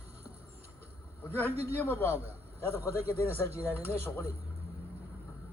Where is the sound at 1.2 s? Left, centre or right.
Left.